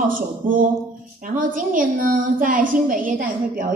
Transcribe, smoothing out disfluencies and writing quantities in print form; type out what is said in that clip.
首播。然后今年呢，在新北耶诞也会表。